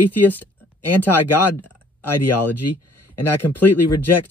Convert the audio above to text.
Atheist, anti-God ideology, and I completely reject